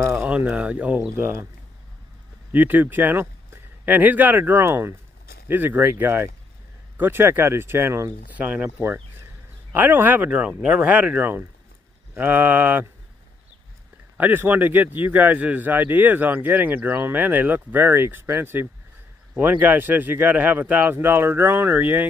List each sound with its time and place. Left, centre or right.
0.3 s a man's voice: centre
2.5 s a man's voice: right
8.3 s a man's voice: centre
14.1 s a man's voice: right